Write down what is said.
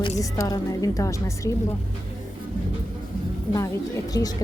Зістарене вінтажне срібло. Навіть трішки.